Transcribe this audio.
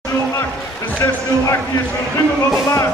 De 608 die is van Ruben van der Laar.